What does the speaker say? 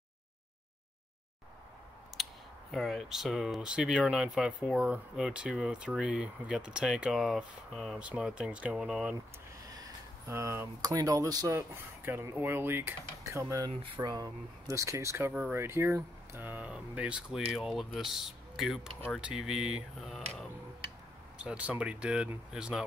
Alright, so CBR 954 0203, we've got the tank off, some other things going on. Cleaned all this up, got an oil leak coming from this case cover right here. Basically all of this goop, RTV, that somebody did is not